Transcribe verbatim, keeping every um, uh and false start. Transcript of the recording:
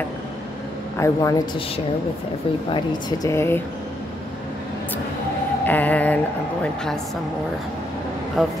I wanted to share with everybody today. And I'm going past some more of